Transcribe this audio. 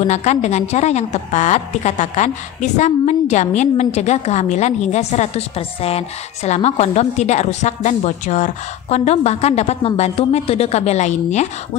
Gunakan dengan cara yang tepat dikatakan bisa menjamin mencegah kehamilan hingga 100% selama kondom tidak rusak dan bocor. Kondom bahkan dapat membantu metode KB lainnya.